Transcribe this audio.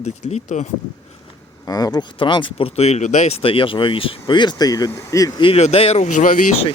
Літо, а рух транспорту і людей стає жвавіший. Повірте, і людей рух жвавіший.